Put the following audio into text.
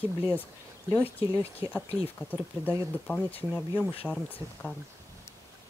Блеск, легкий-легкий отлив, который придает дополнительный объем и шарм цветкам.